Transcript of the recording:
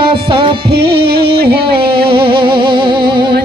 साथी है।